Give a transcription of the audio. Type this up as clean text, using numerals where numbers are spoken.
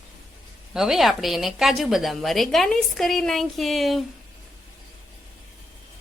હવે આપણે એને કાજુ બદામ વડે ગાર્નિશ કરી નાખીએ.